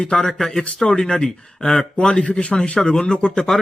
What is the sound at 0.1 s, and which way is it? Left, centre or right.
Speech, left.